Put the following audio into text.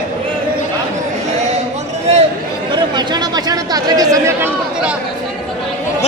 ಬರೀ ಮಶಾಣ ಮಶಾಣ ಅಂತ ಅದ್ರಾಗೆ ಸಮಯ ಕಳೆದ್ಬಿಡ್ತೀರಾ.